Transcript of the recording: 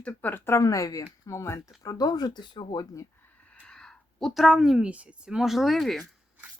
Тепер травневі моменти продовжити сьогодні. У травні місяці можливі